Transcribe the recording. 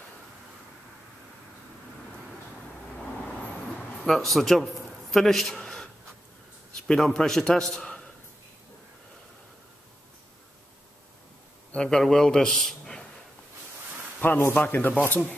That's the job finished. It's been on pressure test. I've got to weld this panel back in the bottom.